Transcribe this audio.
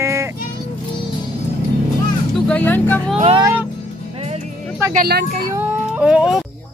Dugayan ka mo! Natagalan kayo! Oo.